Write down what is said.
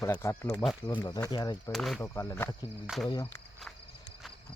આપણે ખાટલો બાટલો તો તૈયાર જ પડ્યો તો કાલે રાખી દીધો.